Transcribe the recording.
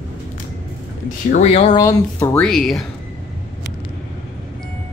And here we are on 3.